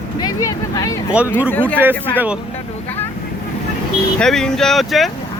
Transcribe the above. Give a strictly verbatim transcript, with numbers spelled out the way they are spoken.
কত দূর ঘুরতে এসেছি দেখো, হেভি এনজয় হচ্ছে।